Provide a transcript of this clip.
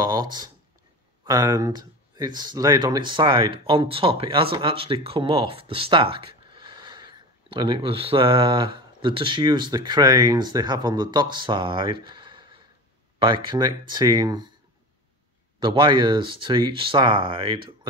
And it's laid on its side on top. It hasn't actually come off the stack. And it was, they just used the cranes they have on the dockside by connecting the wires to each side.